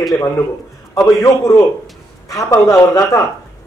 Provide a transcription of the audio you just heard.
भन्नुभयो। अब यो कुरो थाहा पाउँदा ओर्दा त।